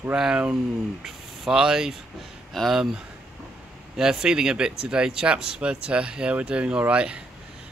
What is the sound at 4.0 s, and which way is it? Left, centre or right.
Speech, centre.